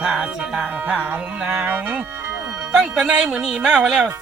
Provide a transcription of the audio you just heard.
ผ้าสิต่างผ้าห่มหนาว ตั้งแต่ในมื้อนี้มาว่าแล้ว